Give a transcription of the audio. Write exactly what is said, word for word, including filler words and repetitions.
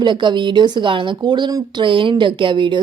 യൂട്യൂബിലൊക്കെ വീഡിയോസ് കാണുന്നത് കൂടുതലും ട്രെയിനിന്റെ ഒക്കെയാണ് വീഡിയോസ്.